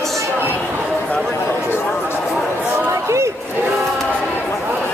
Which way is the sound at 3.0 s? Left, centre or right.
Right.